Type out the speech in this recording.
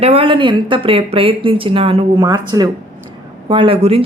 చెడ్డవాళ్ళని ఎంత ప్రయత్నించినా నువ్వు మార్చలేవు. వాళ్ళ గురించి.